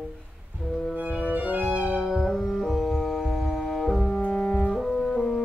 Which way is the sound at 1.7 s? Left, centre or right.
Right.